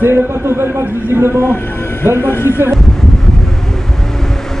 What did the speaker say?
C'est le bateau Velmax visiblement. Velmax Cicero.